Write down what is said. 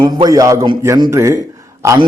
நுவ்வையாகும் என்று.